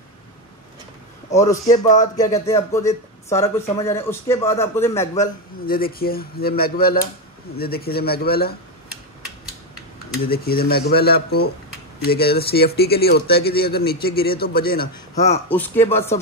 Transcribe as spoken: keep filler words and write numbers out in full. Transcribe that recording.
और उसके बाद क्या कहते हैं आपको ये सारा कुछ समझ आ रहा है। उसके बाद आपको ये मैगवेल, ये देखिए ये मैगवेल है, ये देखिए ये मैगवेल है, ये देखिए ये मैगवेल है। आपको ये क्या कहते हैं सेफ्टी के लिए होता है कि अगर नीचे गिरे तो बजे ना। हाँ, उसके बाद सब।